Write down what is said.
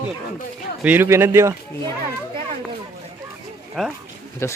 20 રૂપિયા નથી દેવા? હા. તો.